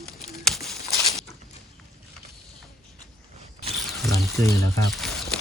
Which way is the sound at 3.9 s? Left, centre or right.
Centre.